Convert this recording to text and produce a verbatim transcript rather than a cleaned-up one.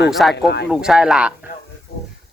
ลูกชายกกลูกชายหละ